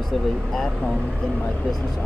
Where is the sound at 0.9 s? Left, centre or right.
Centre.